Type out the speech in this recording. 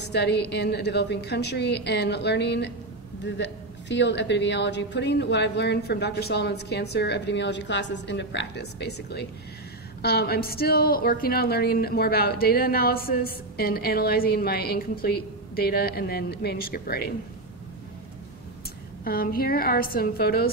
Study in a developing country and learning the field epidemiology, putting what I've learned from Dr. Solomon's cancer epidemiology classes into practice, basically. I'm still working on learning more about data analysis and analyzing my incomplete data and then manuscript writing. Here are some photos.